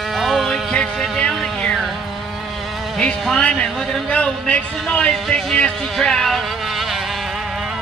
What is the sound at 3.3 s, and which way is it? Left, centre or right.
A man's voice, centre.